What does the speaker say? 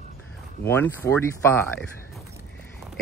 145.